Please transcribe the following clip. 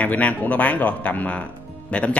Việt Nam cũng đã bán rồi, tầm 700-800.